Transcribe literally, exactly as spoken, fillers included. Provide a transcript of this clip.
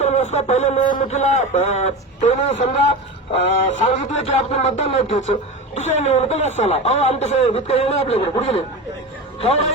रस्ता पहिल्या निवडणुकीला अं, त्यांनी समजा अं, सांगितलं की आपण मतदान नाही घ्यायचं, दुसऱ्या निवडणुकीला रस्ता आला. अहो, आमच्या साहेब इतकं येणे आपल्याकडे कुठे गेले?